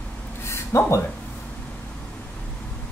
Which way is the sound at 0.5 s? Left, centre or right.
Left.